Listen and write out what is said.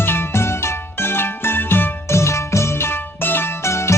(no speech)